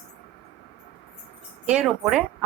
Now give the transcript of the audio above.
এর ওপরে।